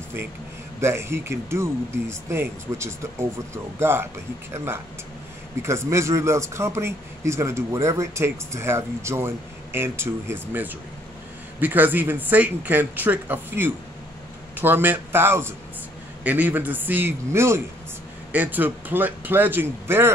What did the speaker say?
Think that he can do these things, which is to overthrow God, but he cannot. Because misery loves company, he's going to do whatever it takes to have you join into his misery. Because even Satan can trick a few, torment thousands, and even deceive millions into pledging their